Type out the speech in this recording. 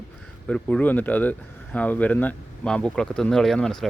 ഒരു പുഴു വന്നിട്ട് അത് വരുന്ന മാമ്പൂക്കളൊക്കെ തിന്ന് കളയാമെന്ന് മനസ്സിലാവും.